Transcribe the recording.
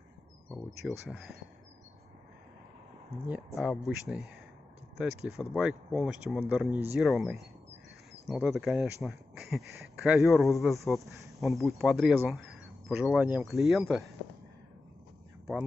Получился необычный китайский фэтбайк, полностью модернизированный. Вот это, конечно, ковер вот этот вот, он будет подрезан по желаниям клиента. По